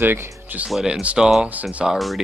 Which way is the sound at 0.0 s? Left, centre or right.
Right.